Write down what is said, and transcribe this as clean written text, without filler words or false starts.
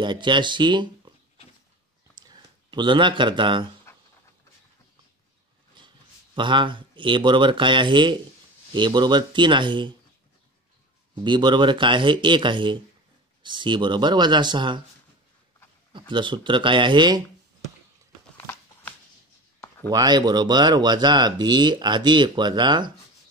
याच्याशी तुलना करता पहा, ए बरोबर काय आहे? ए बरोबर 3 आहे. बी बरोबर काय आहे? 1 आहे. सी बरोबर वजा 6. आपलं सूत्र काय आहे? वाय बरोबर वजा बी अधिक वजा.